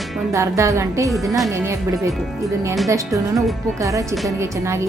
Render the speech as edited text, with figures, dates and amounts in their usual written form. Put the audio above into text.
ಒಂದು ಅರ್ಧ ಗಂಟೆ ಇದನ್ನು ನೆನೆಯಕ್ಕೆ ಬಿಡಬೇಕು. ಇದು ನೆನೆದಷ್ಟು ಉಪ್ಪು ಖಾರ ಚಿಕನ್ಗೆ ಚೆನ್ನಾಗಿ.